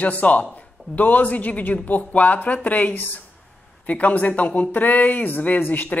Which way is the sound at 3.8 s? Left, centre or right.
Left.